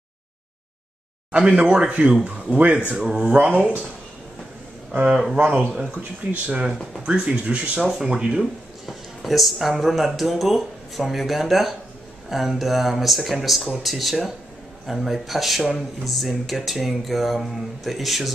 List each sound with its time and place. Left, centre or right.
1.3 s speech: right
2.9 s speech: centre
6.3 s speech: right
8.8 s speech: centre